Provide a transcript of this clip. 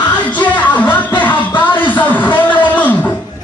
Aje awape habari za ufalme wa Mungu.